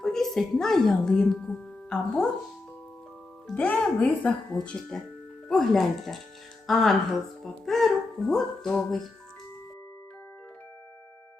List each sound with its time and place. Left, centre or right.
0.0 s a sound: centre
0.6 s a woman's voice: centre
3.5 s a woman's voice: centre